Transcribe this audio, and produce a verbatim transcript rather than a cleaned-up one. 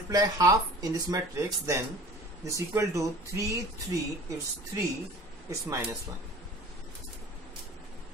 Multiply half in this matrix, then this equal to three, three, it's three, it's minus one.